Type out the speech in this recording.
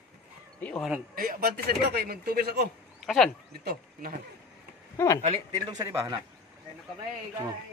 Di oh nag Eh, banti sa dito kay magtubis ako. Asan? Dito, unahan. Naman. Ali, tindog sa di ba, anak? Oh.